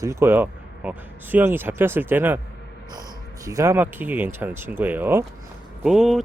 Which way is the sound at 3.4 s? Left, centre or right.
Centre.